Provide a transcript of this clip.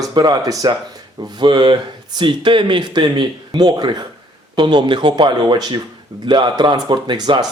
Розбиратися в цій темі, в темі мокрих автономних опалювачів для транспортних засобів.